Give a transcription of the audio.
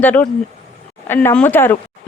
అందరూ నమ్ముతారు.